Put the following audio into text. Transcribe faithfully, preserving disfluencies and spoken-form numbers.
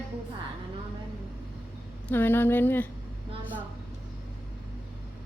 ปูผานะนอนไว้ นอนไปนอนเว้นไหม นอนบอก